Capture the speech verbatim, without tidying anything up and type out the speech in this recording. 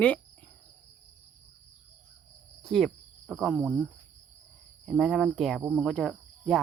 นี้ คีบแล้วก็หมุน เห็นไหมถ้ามันแก่ปุ๊บมันก็จะยาก